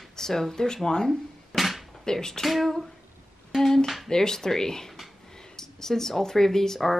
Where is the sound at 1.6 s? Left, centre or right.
Centre.